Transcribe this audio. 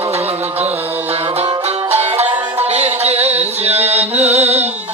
Oy dalım. Bir kez yanımda.